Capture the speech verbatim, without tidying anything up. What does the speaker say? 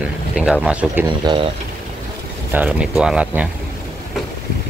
Tinggal masukin ke dalam itu alatnya.